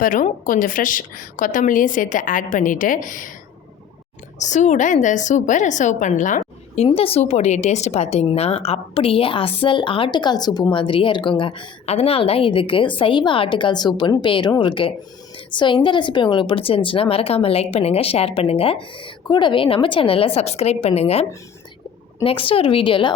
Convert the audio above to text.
பெப்பரும் கொஞ்சம் ஃப்ரெஷ் கொத்தமல்லியும் சேர்த்து ஆட் பண்ணிவிட்டு சூடாக இந்த சூப்பை சர்வ் பண்ணலாம். இந்த சூப்போடைய டேஸ்ட்டு பார்த்திங்கன்னா அப்படியே அசல் ஆட்டுக்கால் சூப்பு மாதிரியே இருக்குங்க. அதனால தான் இதுக்கு சைவ ஆட்டுக்கால் சூப்புன்னு பேரும் இருக்குது. ஸோ இந்த ரெசிபி உங்களுக்கு பிடிச்சிருந்துச்சுன்னா மறக்காமல் லைக் பண்ணுங்கள், ஷேர் பண்ணுங்கள், கூடவே நம்ம சேனலை சப்ஸ்கிரைப் பண்ணுங்கள். நெக்ஸ்ட் ஒரு வீடியோவில்.